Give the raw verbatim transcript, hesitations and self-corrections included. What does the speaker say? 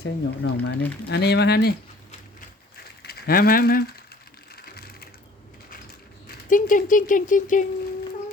ใช่เหยาะน้องมานี่อันนี้มาฮะนี่ หามหามหาม จิ้งจิ้งจิ้งจิ้งจิ้งจิ้ง.